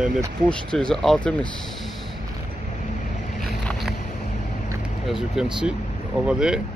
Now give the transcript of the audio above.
And they pushed his Artemis, as you can see over there.